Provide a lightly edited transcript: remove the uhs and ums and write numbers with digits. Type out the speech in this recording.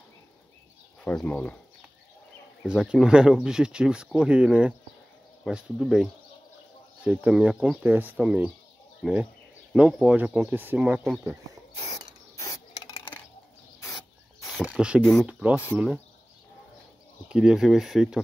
Faz mal não. Apesar que não era o objetivo escorrer, né? Mas tudo bem. Isso aí também acontece também, né? Não pode acontecer, mas acontece. É porque eu cheguei muito próximo, né? Eu queria ver o efeito.